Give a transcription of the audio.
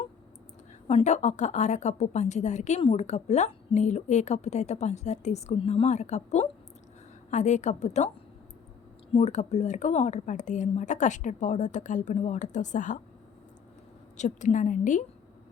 అంటే ఒక అరకప్పు పంచదారకి 3 కప్పుల నీళ్ళు. ఏ కప్పుతో అయితే పంచదార తీసుకుంటున్నామో అరకప్పు, అదే కప్పుతో 3 కప్పుల వరకు వాటర్ పడతాయి అన్నమాట. కస్టర్డ్ పౌడర్తో కలిపిన వాటర్తో సహా చెప్తున్నానండి.